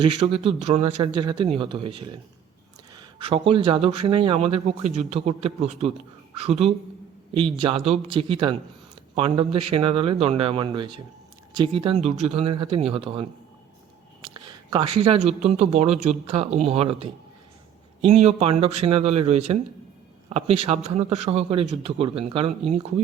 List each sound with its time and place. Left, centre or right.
0.0 s speech: right
14.3 s speech: centre